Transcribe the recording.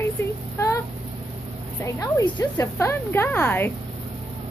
Crazy, huh? Say, no, he's just a fun guy.